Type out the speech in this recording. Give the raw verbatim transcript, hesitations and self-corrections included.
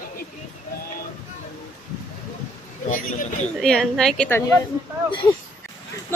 Grabe naman yan. Ayan, nakikita niyo yan.